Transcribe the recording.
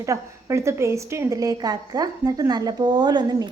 കേട്ടോ. വെളുത്ത പേസ്റ്റ് ഇതിലേക്കാക്കുക. എന്നിട്ട് നല്ലപോലെ ഒന്ന്